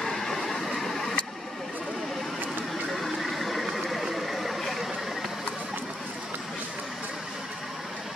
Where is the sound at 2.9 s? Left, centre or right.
Centre.